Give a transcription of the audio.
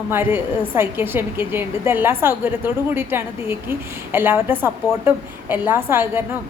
അമ്മമാർ സഹിക്കുകയും ക്ഷമിക്കുകയും ചെയ്യുന്നുണ്ട്. ഇതെല്ലാ സൗകര്യത്തോടു കൂടിയിട്ടാണ് ദിയയ്ക്ക് എല്ലാവരുടെ സപ്പോർട്ടും എല്ലാ സഹകരണവും.